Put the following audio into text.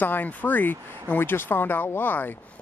Sign free, and we just found out why.